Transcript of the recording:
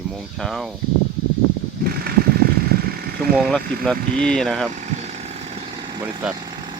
โมงเช้า ชั่วโมงละ10 นาทีนะครับ บริษัท